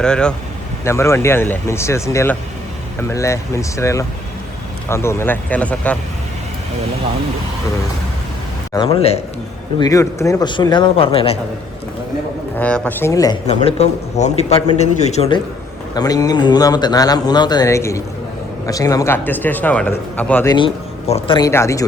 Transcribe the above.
ഓരോരോ നമ്പർ വണ്ടിയാണല്ലേ മിനിസ്റ്റേഴ്സിന്റെ എല്ലാം, MLA മിനിസ്റ്ററെല്ലാം ആണെന്ന് തോന്നുന്നു അല്ലേ കേരള സർക്കാർ. അതെല്ലാം കാണുന്നുണ്ട്. നമ്മളല്ലേ ഒരു വീഡിയോ എടുക്കുന്നതിന് പ്രശ്നമില്ലാന്നാണ് പറഞ്ഞല്ലേ. പക്ഷേങ്കിലേ നമ്മളിപ്പം ഹോം ഡിപ്പാർട്ട്മെൻറ്റിൽ നിന്ന് ചോദിച്ചുകൊണ്ട് നമ്മളിങ്ങ് മൂന്നാമത്തെ നിലയിൽ കയറി. പക്ഷേ നമുക്ക് അറ്റസ്റ്റേഷനാണ് വേണ്ടത്. അപ്പോൾ അതിനി പുറത്തിറങ്ങിയിട്ട് ആദ്യം ചോദിച്ചു.